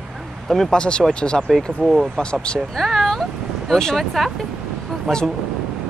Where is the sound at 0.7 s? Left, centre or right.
Centre.